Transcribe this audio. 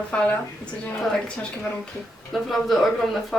Fale i codziennie takie ciężkie warunki. Naprawdę ogromne fale.